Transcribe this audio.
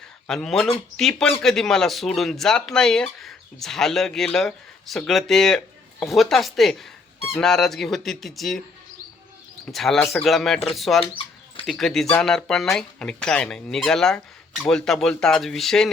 आणि म्हणून ती पण कधी मला सोडून जात नाही. झालं गेलं सगळं, ते होत असते. एक नाराजगी होती तिची, झाला सगळा मॅटर सॉल्व. ती कधी जाणार पण नाही आणि काय नाही. निघाला बोलता बोलता आज विषय.